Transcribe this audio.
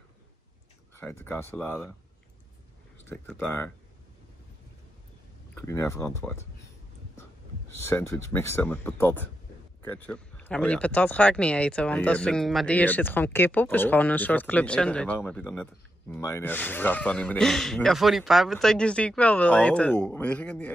Geitenkaassalade. Steak tartaar. Culinair verantwoord. Sandwich mixta met patat. Ketchup. Ja, maar die patat ga ik niet eten, want dat vind ik... Maar hier zit gewoon kip op, is gewoon een soort club sandwich. En waarom heb je dan net mayonaise gevraagd dan in meneer? Ja, voor die paar patatjes die ik wel wil eten. Oh, maar je ging het niet